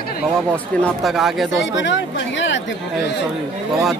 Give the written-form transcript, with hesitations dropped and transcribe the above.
बाबा बासुकीनाथ तक आ गए दोस्तों, सॉरी बाबा।